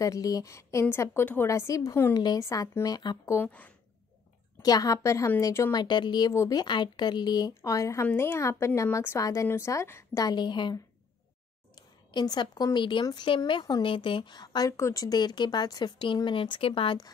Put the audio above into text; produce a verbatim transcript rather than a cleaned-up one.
कर लिए। इन सबको थोड़ा सी भून लें। साथ में आपको यहाँ पर हमने जो मटर लिए वो भी ऐड कर लिए और हमने यहाँ पर नमक स्वाद अनुसार डाले हैं। इन सबको मीडियम फ्लेम में होने दें और कुछ देर के बाद पंद्रह मिनट्स के बाद।